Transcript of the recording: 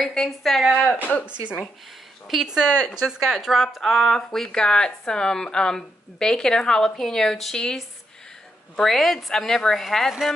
Everything's set up. Oh, excuse me. Pizza just got dropped off. We've got some bacon and jalapeno cheese breads. I've never had them.